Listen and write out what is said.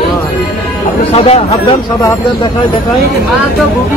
আপনি সাদা হাত দেন, সাদা হাত দেন, দেখাই দেখাই।